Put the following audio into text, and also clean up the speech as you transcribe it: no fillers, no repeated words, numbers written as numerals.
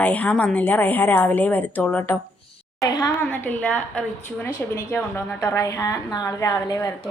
റൈഹാൻ വന്നില്ല. റൈഹാൻ രാവിലെ വരത്തുള്ളൂ കേട്ടോ. റൈഹാൻ വന്നിട്ടില്ല. റിച്ചുവിനെ ഷെബിനയ്ക്കാണ് കൊണ്ടുവന്നു കേട്ടോ. റൈഹാൻ നാളെ രാവിലെ വരത്തുള്ളൂ.